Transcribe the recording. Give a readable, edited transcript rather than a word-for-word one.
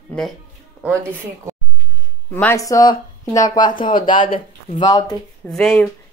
né? Onde ficou. Mas só que na quarta rodada, Walter veio.